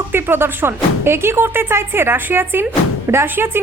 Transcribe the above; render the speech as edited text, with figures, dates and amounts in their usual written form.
শক্তি প্রদর্শন। একই করতে চাইছে রাশিয়া চীন। রাশিয়া চীন।